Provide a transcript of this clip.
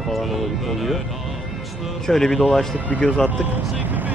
Falan oluyor. Şöyle bir dolaştık, bir göz attık.